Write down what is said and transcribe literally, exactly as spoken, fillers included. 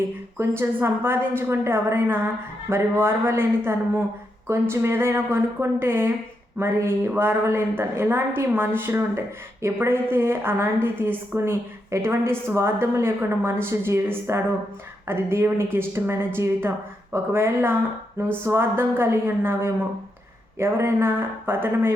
కొంచెం సంపాదించుకుంటే ఎవరైనా మరి ఓర్వలేని తనము, కొంచెం ఏదైనా కొనుక్కుంటే మరి ఓర్వలేని తనం, ఇలాంటి మనుషులు ఉంటాయి. ఎప్పుడైతే అలాంటివి తీసుకుని ఎటువంటి స్వార్థము లేకుండా మనిషి జీవిస్తాడో అది దేవునికి ఇష్టమైన జీవితం. ఒకవేళ నువ్వు స్వార్థం కలిగి ఉన్నావేమో, ఎవరైనా పతనమై.